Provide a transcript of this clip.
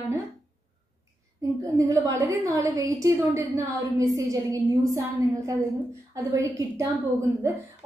നിങ്ങൾ വളരെ നാൾ വെയിറ്റ് ചെയ്തുകൊണ്ടിരുന്ന ആ ഒരു മെസ്സേജ് അല്ലെങ്കിൽ ന്യൂസാണ് നിങ്ങൾക്ക് അതുവഴി കിട്ടാൻ പോകുന്നത്.